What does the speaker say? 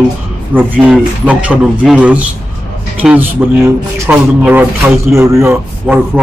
Review blog channel viewers, please, when you're traveling around Tyseley area, Warwick